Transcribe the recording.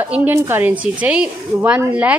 Indian currency चाहिँ 1 लाख।